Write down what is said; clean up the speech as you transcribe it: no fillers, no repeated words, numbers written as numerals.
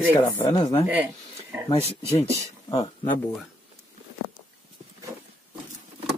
Caravanas, né? É. Mas, gente, ó, na boa.